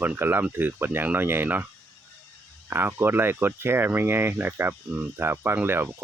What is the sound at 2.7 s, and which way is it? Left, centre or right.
Speech, right.